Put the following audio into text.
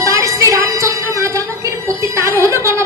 তার শ্রী রামচন্দ্র মা জানকীর প্রতি তার হলো।